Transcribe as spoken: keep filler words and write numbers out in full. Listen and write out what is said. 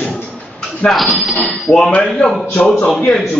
那我们用求总电阻。